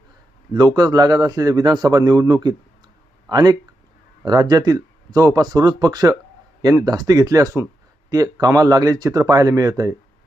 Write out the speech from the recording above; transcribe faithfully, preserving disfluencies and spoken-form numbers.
लवकरच लागत असलेल्या विधानसभा निवडणुकीत अनेक राज्यातील जवळपास सर्वच पक्ष यांनी धास्ती घेतली असून ते कामाला लागल्याचे चित्र पाहायला मिळत आहे.